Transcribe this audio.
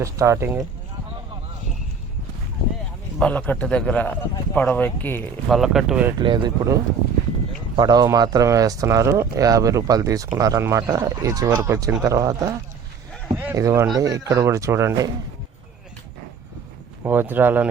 Starting బల్లకట్టు దగ్గర పడవ ఎక్కి, బల్లకట్టు వేయట్లేదు ఇప్పుడు, పడవ మాత్రమే వేస్తున్నారు. 50 రూపాయలు తీసుకున్నారనమాట. ఈ చివరికి వచ్చిన తర్వాత ఇదిగోండి, ఇక్కడ కూడా చూడండి వజ్రాలను.